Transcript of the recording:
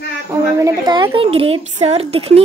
और मैंने बताया कहीं ग्रेप्स और दिखनी।